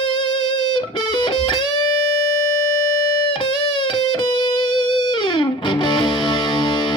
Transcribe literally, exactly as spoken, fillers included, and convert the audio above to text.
(no speech)